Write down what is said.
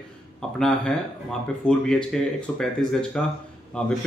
अपना है, वहाँ पे 4 BHK 135 गज का।